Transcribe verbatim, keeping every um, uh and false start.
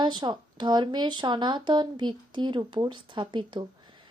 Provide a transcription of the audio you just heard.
ধর্মের সনাতন ভিত্তির উপর স্থাপিত।